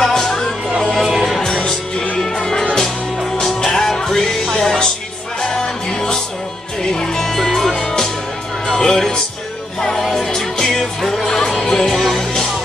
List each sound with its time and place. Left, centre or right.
0.0 s music: centre